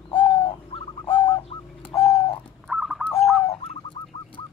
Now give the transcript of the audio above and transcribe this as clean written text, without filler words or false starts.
(no speech)